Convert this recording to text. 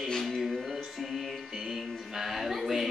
You'll see things my way.